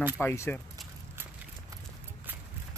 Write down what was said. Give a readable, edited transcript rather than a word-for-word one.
Ng Pfizer.